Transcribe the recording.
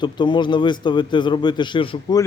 Тобто можна виставити, зробити ширшу колію.